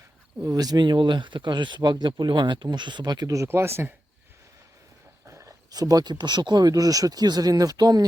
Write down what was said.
Змінювали, як то кажуть, собак для полювання, тому що собаки дуже класні. Собаки пошукові, дуже швидкі, взагалі невтомні.